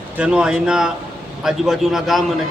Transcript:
તેનો અહીંના આજુબાજુના ગામ અને